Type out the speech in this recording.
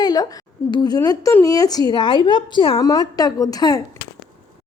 দুজনের তো নিয়েছি, রাই ভাবছে আমারটা কোথায়।